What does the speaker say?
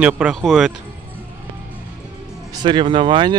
Проходит соревнования.